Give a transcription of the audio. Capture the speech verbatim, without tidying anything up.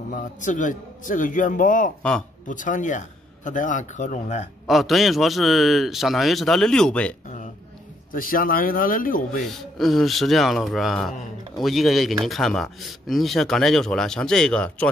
那这个这个元宝啊不常见，它得按克重来。哦，等于说是相当于是它的六倍。嗯，这相当于它的六倍。嗯，是这样，老师啊，我一个一个给您看吧。你像刚才就说了，像这个状。